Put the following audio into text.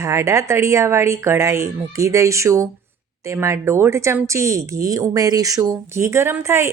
જાડા તળિયાવાળી કઢાઈ મૂકી દઈશું. તેમાં 1.5 ચમચી ઘી ઉમેરીશું. ઘી ગરમ થાય.